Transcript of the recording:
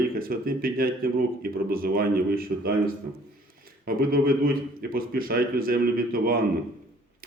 Святим підняттям рук і пробазуванням вищого таїнства. Аби доведуть і поспішають у землю обітовану.